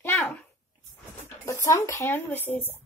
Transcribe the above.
Now, but some canvases